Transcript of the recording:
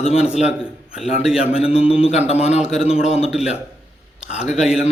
അത് മനസ്സിലാക്ക്. അല്ലാണ്ട് യമനിൽ നിന്നൊന്നും കണ്ടമാനം ആൾക്കാരൊന്നും ഇവിടെ വന്നിട്ടില്ല. ആകെ കയ്യിലെണ്ണ.